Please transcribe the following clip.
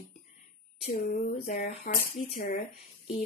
To the hospital.